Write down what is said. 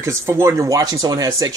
Because for one, you're watching someone have sex.